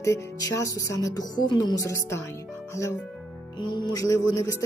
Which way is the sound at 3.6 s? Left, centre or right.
Centre.